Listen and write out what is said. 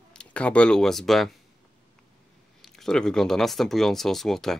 Kabel USB, który wygląda następująco: złote.